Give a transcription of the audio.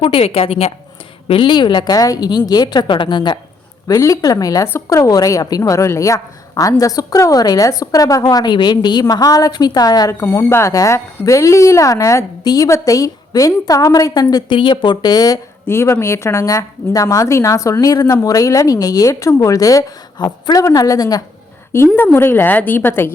பூட்டி வைக்காதீங்க. வெள்ளி விளக்க இனி ஏற்ற தொடங்குங்க. வெள்ளிக்கிழமையில சுக்கிர ஓரை அப்படின்னு வரும் இல்லையா? அந்த சுக்கிர ஓரையில சுக்கிர பகவானை வேண்டி மகாலட்சுமி தாயாருக்கு முன்பாக வெள்ளியிலான தீபத்தை வெண் தாமரை தண்டு திரிய போட்டு தீபம் ஏற்றணுங்க. இந்த மாதிரி நான் சொல்லியிருந்த முறையில் நீங்கள் ஏற்றும் பொழுது அவ்வளவு நல்லதுங்க. இந்த முறையில் தீபத்தை